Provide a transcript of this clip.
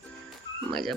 माझ्या.